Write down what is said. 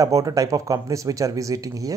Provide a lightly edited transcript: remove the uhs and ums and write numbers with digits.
About the type of companies which are visiting here.